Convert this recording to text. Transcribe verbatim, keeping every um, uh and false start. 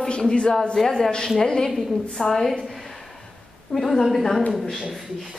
In dieser sehr, sehr schnelllebigen Zeit mit unseren Gedanken beschäftigt.